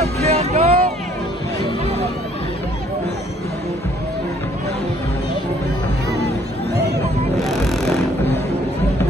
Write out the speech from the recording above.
Kendall.